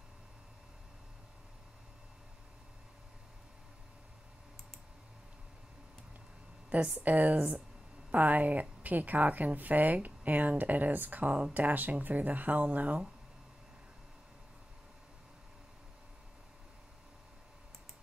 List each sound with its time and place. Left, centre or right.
6.7 s a woman's voice: right